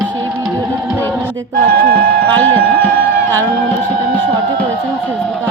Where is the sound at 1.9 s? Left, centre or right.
Left.